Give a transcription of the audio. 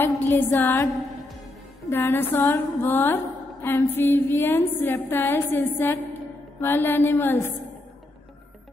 Lizard, dinosaur were amphibians, reptiles, insects, wild animals.